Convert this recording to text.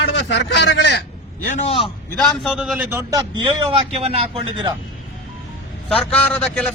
ಮಾಡುವ ಸರ್ಕಾರಗಳೇ ಏನು ವಿಧಾನಸೌಧದಲ್ಲಿ ದೊಡ್ಡ ಧ್ಯೇಯ ವಾಕ್ಯವನ್ನ ಹಾಕೊಂಡಿದ್ದೀರಾ, ಸರ್ಕಾರದ ಕೆಲಸ.